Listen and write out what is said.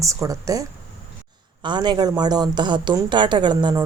ಕೊಡುತ್ತೆ. ಆನೆಗಳು ಮಾಡುವಂತಹ ತುಂಟಾಟಗಳನ್ನು.